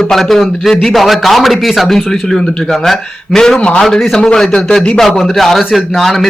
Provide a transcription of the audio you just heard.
பல பேர் வந்துட்டு தீபாவை காமெடி பீஸ் அப்படின்னு சொல்லி வந்துட்டு இருக்காங்க. மேலும் ஆல்ரெடி சமூக வலைத்தளத்தை தீபாவுக்கு வந்துட்டு அரசியல் ஞானமே